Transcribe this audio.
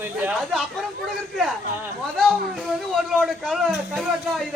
அது அப்புறம் கொடுக்கறது. முத உங்களுக்கு வந்து ஒரு லோடு கருவாட்டா.